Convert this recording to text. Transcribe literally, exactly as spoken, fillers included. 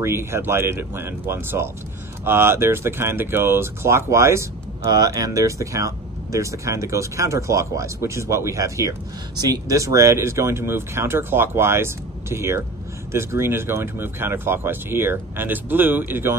Three headlighted and one solved. Uh, there's the kind that goes clockwise, uh, and there's the count. There's the kind that goes counterclockwise, which is what we have here. See, this red is going to move counterclockwise to here. This green is going to move counterclockwise to here, and this blue is going